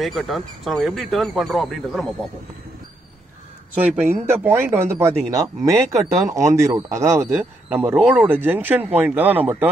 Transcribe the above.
Make a turn. So நம்ம எப்படி turn பண்ணுறோம் அப்படின்றத நம்ம பார்ப்போம். ஸோ இப்போ இந்த பாயிண்ட் வந்து பார்த்தீங்கன்னா make a turn on the road, அதாவது நம்ம ரோடோட ஜங்ஷன் பாயிண்ட்ல தான் நம்ம டர்ன்.